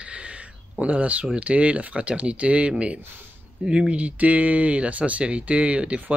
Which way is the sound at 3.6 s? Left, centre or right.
Right.